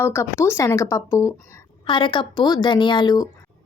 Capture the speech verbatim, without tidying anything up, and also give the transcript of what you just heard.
ఒక కప్పు శనగపప్పు, అరకప్పు ధనియాలు.